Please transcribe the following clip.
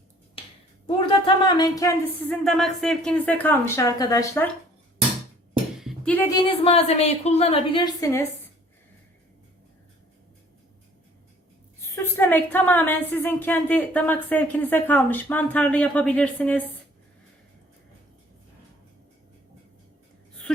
Burada tamamen kendi sizin damak zevkinize kalmış arkadaşlar. Dilediğiniz malzemeyi kullanabilirsiniz. Süslemek tamamen sizin kendi damak zevkinize kalmış. Mantarlı yapabilirsiniz.